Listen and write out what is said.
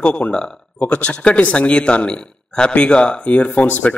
అనుకోకుండా ఒక చక్కటి సంగీతాన్ని హ్యాపీగా ఇయర్ ఫోన్స్ పెట్టు.